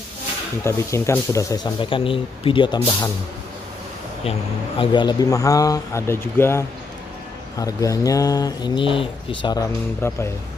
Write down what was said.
Minta bikinkan, sudah saya sampaikan, ini video tambahan. Yang agak lebih mahal ada juga, harganya ini kisaran berapa ya?